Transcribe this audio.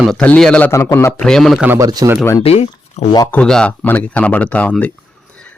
తల్లి ఎడల తనకున్న ప్రేమను కనబరిచినటువంటి వాక్కుగా మనకి కనబడుతూ ఉంది.